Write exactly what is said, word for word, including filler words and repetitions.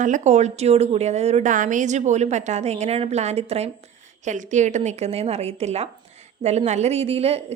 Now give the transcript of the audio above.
നല്ല ക്വാളിറ്റിയോട് കൂടി, അതായത് ഒരു ഡാമേജ് പോലും പറ്റാതെ എങ്ങനെയാണ് പ്ലാന്റ് ഇത്രയും ഹെൽത്തി ആയിട്ട് നിൽക്കുന്നതെന്ന് അറിയത്തില്ല. എന്തായാലും നല്ല രീതിയിൽ.